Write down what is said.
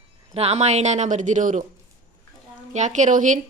ರಾಮಾಯಣನ ಬರೆದಿರೋರು. ಯಾಕೆ ರೋಹಿನ್?